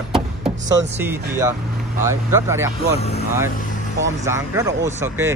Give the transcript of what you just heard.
Sơn si thì đấy, rất là đẹp luôn. Đấy, form dáng rất là ok.